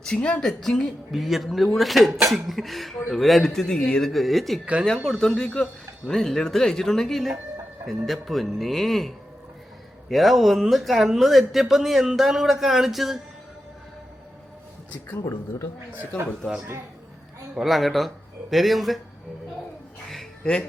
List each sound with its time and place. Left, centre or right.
0.0 s a man's voice: centre
4.1 s speech: centre
4.6 s speech: centre
5.0 s a man's voice: centre
17.5 s speech: centre
20.4 s speech: centre